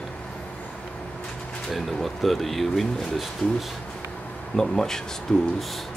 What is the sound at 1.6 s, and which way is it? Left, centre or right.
Speech, centre.